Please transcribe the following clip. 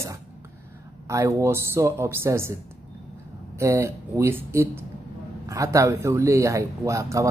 I was so obsessed with it. Xataa wuxuu leeyahay waa.